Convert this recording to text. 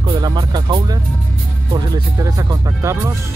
De la marca Howler, por si les interesa contactarlos.